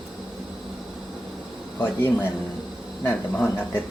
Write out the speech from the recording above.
ผ่อจี้เหมือนน้ำจะบ่ฮ้อนครับ แต่